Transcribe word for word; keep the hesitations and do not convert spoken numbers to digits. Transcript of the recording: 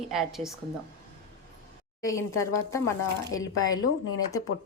Add చేసుకుందాం. అయిన తర్వాత మన ఎల్లిపాయలు నేనైతే పొట్టు.